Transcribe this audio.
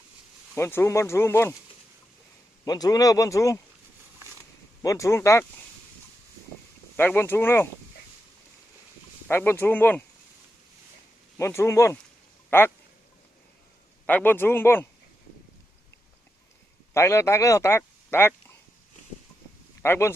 บนสูงบนสูงบน บนสูงเร็วบนสูง บนสูงตัก ตักบนสูงเร็ว ตักบนสูงบน บนสูงบน ตัก ตักบนสูงบน ตักเร็วตักเร็วตักตัก ตักบน